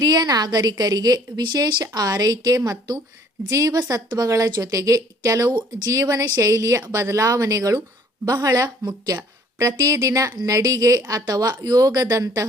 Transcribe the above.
ಹಿರಿಯ ನಾಗರಿಕರಿಗೆ ವಿಶೇಷ ಆರೈಕೆ ಮತ್ತು ಜೀವಸತ್ವಗಳ ಜೊತೆಗೆ ಕೆಲವು ಜೀವನಶೈಲಿಯ ಬದಲಾವಣೆಗಳು ಬಹಳ ಮುಖ್ಯ. ಪ್ರತಿದಿನ ನಡಿಗೆ ಅಥವಾ ಯೋಗದಂತಹ.